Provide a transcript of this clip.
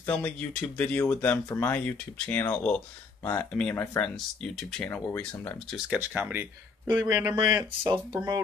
Film a YouTube video with them for my YouTube channel. Well, me and my friend's YouTube channel where we sometimes do sketch comedy, really random rants, self-promote.